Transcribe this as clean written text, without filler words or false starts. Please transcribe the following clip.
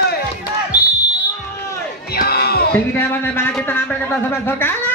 Tinggi dia mana kita ngambil kita sebelah.